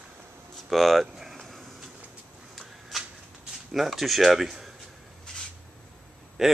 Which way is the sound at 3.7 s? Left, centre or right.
Centre.